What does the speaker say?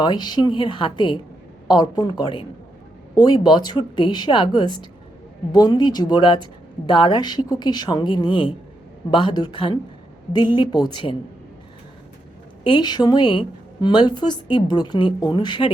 জয়সিংহের হাতে অর্পণ করেন। ওই বছর 23শে আগস্ট বন্দি যুবরাজ দারা শিকোকে সঙ্গে নিয়ে বাহাদুর খান দিল্লি পৌঁছেন। এই সময়ে মলফুজ ই ব্রুকনি অনুসারে।